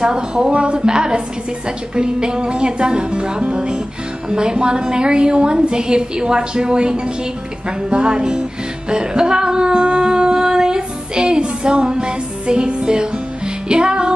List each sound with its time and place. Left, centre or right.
0.0 s a woman's voice: right
9.8 s child singing: right
13.7 s music: right